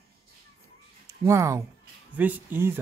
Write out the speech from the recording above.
Wow, this is